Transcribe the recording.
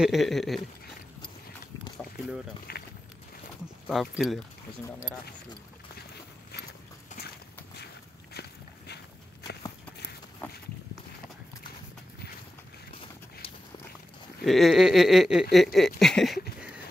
Stabil ora? Stabil ya. Sing kamera asli.